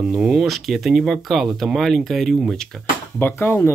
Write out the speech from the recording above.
Ножки. Это не бокал, это маленькая рюмочка. Бокал.